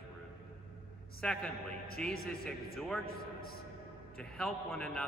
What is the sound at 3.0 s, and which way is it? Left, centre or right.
Speech, left.